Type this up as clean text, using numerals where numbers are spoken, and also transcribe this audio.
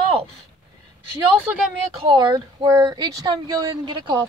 Off. She also got me a card where each time you go in and get a coffee,